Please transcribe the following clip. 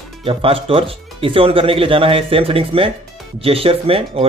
या fast torch. इसे on करने के लिए जाना है सेम सेटिंग्स में, जेस्चर्स में और